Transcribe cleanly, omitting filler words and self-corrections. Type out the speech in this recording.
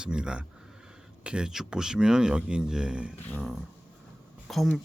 이렇게 쭉 보시면 여기 이제.